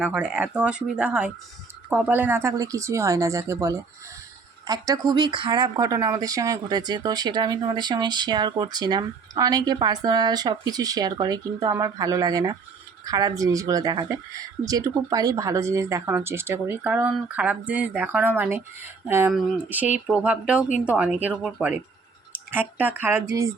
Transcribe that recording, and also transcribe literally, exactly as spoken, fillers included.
রান্নাঘরে এত অসুবিধা হয়, কপালে না থাকলে কিছুই হয় না যাকে বলে। একটা খুবই খারাপ ঘটনা আমাদের সঙ্গে ঘটেছে, তো সেটা আমি তোমাদের সঙ্গে শেয়ার করছি না। অনেকে পার্সোনাল সব কিছু শেয়ার করে, কিন্তু আমার ভালো লাগে না খারাপ জিনিসগুলো দেখাতে। যেটুকু পারি ভালো জিনিস দেখানোর চেষ্টা করি, কারণ খারাপ জিনিস দেখানো মানে সেই প্রভাবটাও কিন্তু অনেকের ওপর পড়ে। একটা খারাপ জিনিস।